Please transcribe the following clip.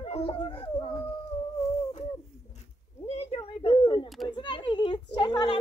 نیگم ای بچه نبایی.